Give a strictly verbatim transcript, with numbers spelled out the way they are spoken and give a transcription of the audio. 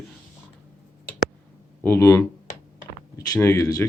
Oluğun içine girecek.